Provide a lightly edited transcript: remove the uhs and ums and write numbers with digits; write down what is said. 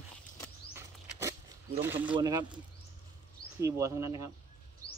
อุดมสมบูรณ์นะครับ ขี้วัวทั้งนั้นนะครับ